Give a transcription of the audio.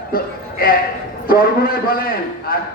তো চরমোনাই বলেন আর।